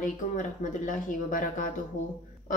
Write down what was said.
अलैकुम वरहमतुल्लाहि वबरकातुहू।